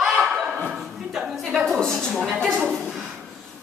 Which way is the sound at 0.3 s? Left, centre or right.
Centre.